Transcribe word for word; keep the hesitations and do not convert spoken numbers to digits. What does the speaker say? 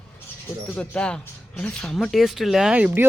கொத்து கொத்தா. ஆனால் செம்ம டேஸ்ட் இல்லை எப்படியோ.